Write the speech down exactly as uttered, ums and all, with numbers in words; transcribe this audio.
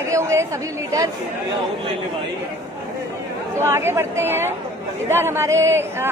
लगे हुए सभी लीडर्स। तो आगे बढ़ते हैं। इधर हमारे।